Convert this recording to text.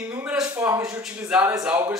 Inúmeras formas de utilizar as algas.